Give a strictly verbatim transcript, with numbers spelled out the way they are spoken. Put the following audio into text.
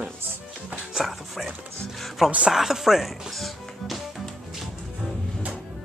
South of France. From South of France.